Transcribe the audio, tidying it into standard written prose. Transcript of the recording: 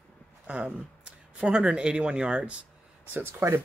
481 yards. So it's quite a